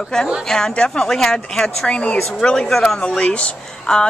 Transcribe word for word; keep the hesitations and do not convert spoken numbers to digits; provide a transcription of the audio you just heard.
And definitely had, had training. He's really good on the leash. Uh,